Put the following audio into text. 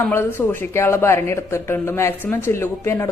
നമ്മളത് സൂക്ഷിക്കാനുള്ള ഭരണി എടുത്തിട്ടുണ്ട്. മാക്സിമം ചില്ലുകുപ്പി തന്നെ.